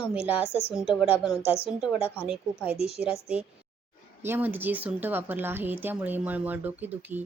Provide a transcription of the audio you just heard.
नवमीला असं सुंठवडा बनवतात. सुंठवडा खाणे खूप फायदेशीर असते. यामध्ये जे सुंठ वापरलं आहे त्यामुळे मळमळ, डोकेदुखी.